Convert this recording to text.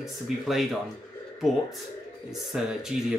To be played on, but it's GD.